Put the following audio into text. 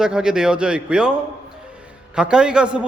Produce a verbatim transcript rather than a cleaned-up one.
시작하게 되어져 있고요. 가까이 가서.